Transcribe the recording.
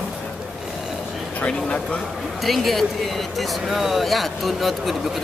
Training not good? Training it is no, yeah, too not good because.